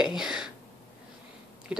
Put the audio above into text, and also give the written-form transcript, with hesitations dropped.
You